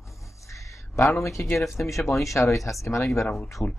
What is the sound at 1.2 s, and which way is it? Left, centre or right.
Speech, left.